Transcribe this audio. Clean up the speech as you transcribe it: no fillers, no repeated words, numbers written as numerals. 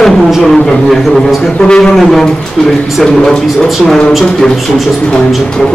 Położono uprawnieniach i obowiązkach podejrzanego, których pisemny opis otrzymano przed pierwszym przesłuchaniem przed prokuratorem.